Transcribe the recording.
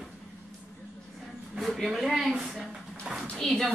Выпрямляемся и идем.